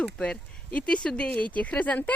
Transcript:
Супер. І ти сюди ті хризантеми.